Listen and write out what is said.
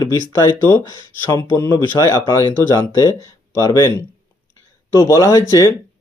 বিস্তারিত সম্পূর্ণ বিষয় আপনারা কিন্তু জানতে পারবেন। তো বলা হয়েছে।